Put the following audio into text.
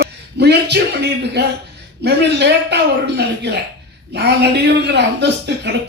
முயற்சி பண்ணிட்டு இருக்கேன். மேபி லேட்டாக வரும்னு நினைக்கிறேன். நான் நடிகருங்கிற அந்தஸ்து.